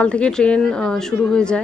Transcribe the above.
থেকে ট্রেন শুরু হয়ে যায়।